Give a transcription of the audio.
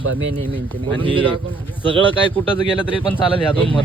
Main main. आणि सगळं काय कुठंच गेलं तरी पण चालेल ह्या दोन.